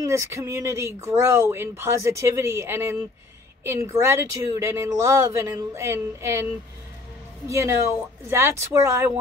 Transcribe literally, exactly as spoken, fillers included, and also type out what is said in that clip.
This community grow in positivity and in in gratitude and in love and in and and you know, that's where I want.